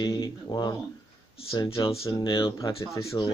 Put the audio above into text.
1, St Johnstone 0, Partick Thistle.